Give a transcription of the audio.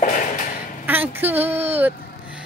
Angkut.